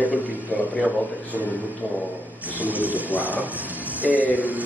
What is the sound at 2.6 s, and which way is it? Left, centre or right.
A man's voice, right.